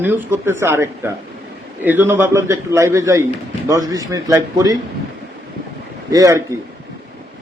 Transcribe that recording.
News করতেছে আরেকটা। এই জন্য ভাবলাম যে একটু লাইভে যাই, 10-20 মিনিট লাইভ করি, এ আর কি।